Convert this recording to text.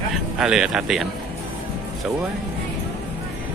ท่าเรือท่าเตียน สวย